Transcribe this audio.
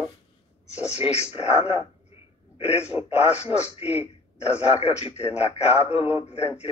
Sa svih strana, bez opasnosti da zakačite na kabel od ventilatora.